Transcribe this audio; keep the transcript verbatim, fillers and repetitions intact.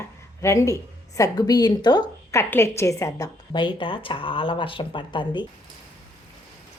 రండి, సగ్గుబియ్యంతో కట్లెట్ చేసేద్దాం. బయట చాలా వర్షం పడుతుంది.